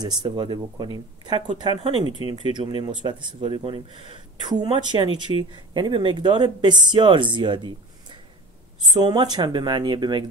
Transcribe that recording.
استفاده بکنیم. تک و تنها نمی‌تونیم توی جمله مثبت استفاده کنیم. Too much یعنی چی؟ یعنی به مقدار بسیار زیادی. So much هم به معنی به مقدار.